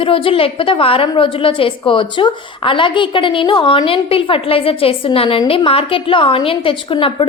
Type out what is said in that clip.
రోజులు లేకపోతే వారం రోజుల్లో చేసుకోవచ్చు. అలాగే ఇక్కడ నేను onion peel fertiliser చేస్తున్నానండి. మార్కెట్లో ఆనియన్ తెచ్చుకున్నప్పుడు